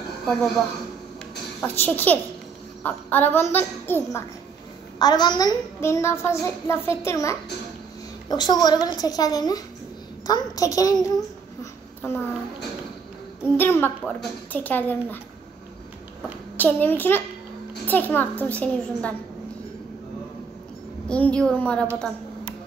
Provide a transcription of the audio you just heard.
Baba baba. Bak çekil. Bak arabandan in bak. Arabandan in, beni daha fazla laf ettirme. Yoksa bu arabanın tekerlerini tam tekerini indirim. Tamam. İndirin bak bu arabanın tekerlerini. Bak kendiminkini tekme attım senin yüzünden. İn diyorum arabadan.